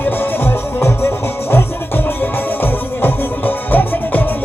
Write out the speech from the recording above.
پچھے فیشن ہے کھیتی۔ فیشن چلائی پچھے فیشن ہے کھیتی، فیشن چلائی۔